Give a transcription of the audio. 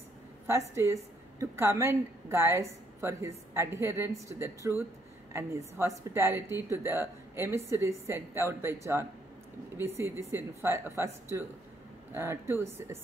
First is to commend Gaius for his adherence to the truth and his hospitality to the emissaries sent out by John. We see this in first 2.